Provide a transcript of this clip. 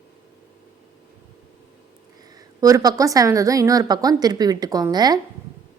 ஒரு பக்கம் செவந்ததும் இன்னொரு பக்கம் திருப்பி விட்டுக்கோங்க.